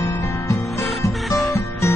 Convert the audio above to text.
(no speech)